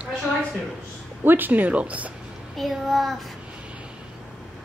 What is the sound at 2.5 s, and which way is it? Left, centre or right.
Speech, centre.